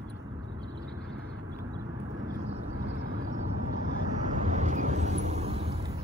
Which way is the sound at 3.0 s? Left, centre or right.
Right.